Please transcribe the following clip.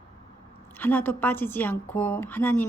하나도 빠지지 않고 하나님.